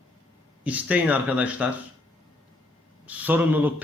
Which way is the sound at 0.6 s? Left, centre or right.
Centre.